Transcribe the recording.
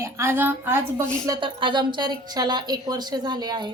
आज आज बघितलं तर आज आमच्या रिक्षाला एक वर्ष झाले आहे.